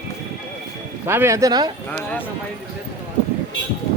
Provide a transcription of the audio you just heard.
స్వామి అంతేనా?